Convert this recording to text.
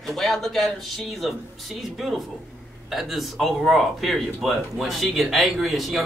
The way I look at her, she's beautiful. That is overall, period. But when she get angry and she on